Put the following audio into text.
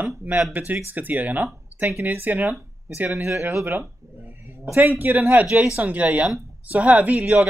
Med betygskriterierna. Tänker ni, ser ni den? Ni ser den i era huvuden? Tänk er den här JSON-grejen. Så här vill jag.